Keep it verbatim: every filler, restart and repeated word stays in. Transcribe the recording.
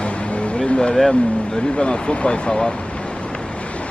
Vrem da jedem ribena supa i salata.